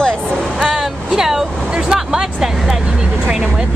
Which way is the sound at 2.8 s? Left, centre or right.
Right.